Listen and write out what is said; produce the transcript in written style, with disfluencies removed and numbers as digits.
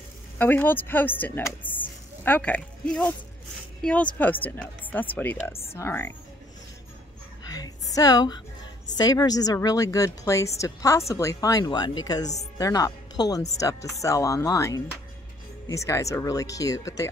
Oh, he holds Post-it notes. Okay, he holds Post-it notes. That's what he does. All right. So Savers is a really good place to possibly find one because they're not pulling stuff to sell online. These guys are really cute, but they